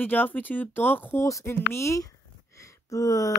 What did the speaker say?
Jaffe 2, Dark Horse and Me. Bruh.